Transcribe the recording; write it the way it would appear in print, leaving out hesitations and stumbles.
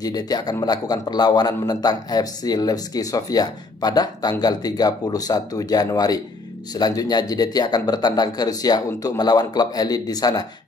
JDT akan melakukan perlawanan menentang FC Levski Sofia pada tanggal 31 Januari. Selanjutnya JDT akan bertandang ke Rusia untuk melawan klub elit di sana.